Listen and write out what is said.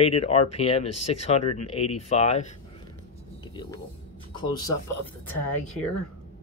Rated RPM is 685. I'll give you a little close-up of the tag here.